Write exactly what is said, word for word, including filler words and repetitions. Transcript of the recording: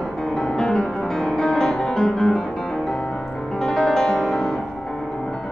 (no speech)